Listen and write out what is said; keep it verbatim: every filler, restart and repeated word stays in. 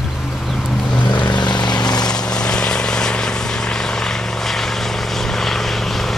(no speech)